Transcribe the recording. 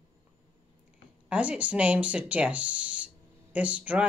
As its name suggests, this dry